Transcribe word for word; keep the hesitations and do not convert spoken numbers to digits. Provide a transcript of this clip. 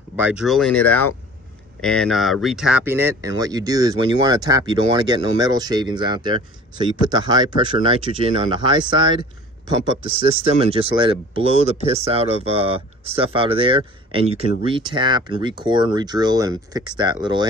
By drilling it out and uh, retapping it. And what you do is when you want to tap, you don't want to get no metal shavings out there. So you put the high pressure nitrogen on the high side, pump up the system, and just let it blow the piss out of uh, stuff out of there. And you can retap and recore and redrill and fix that little